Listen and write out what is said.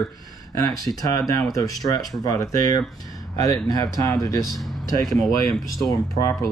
And actually tied down with those straps provided there. I didn't have time to just take them away and store them properly.